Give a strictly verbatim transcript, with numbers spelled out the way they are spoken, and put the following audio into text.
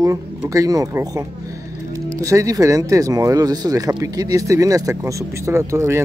Creo que hay uno rojo. Entonces hay diferentes modelos de estos de Happy Kid. Y este viene hasta con su pistola todavía.